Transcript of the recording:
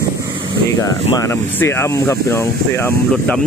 นี่ก็มานำเสี่ยอำครับพี่น้อง เสี่ยอำรถดำ